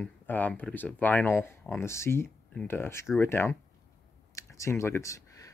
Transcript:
Put a piece of vinyl on the seat and screw it down. It seems like it's